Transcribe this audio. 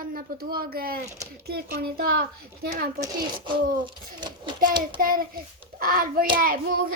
Na podłogę, tylko nie to, nie mam pocisku. I te, albo ja muszę.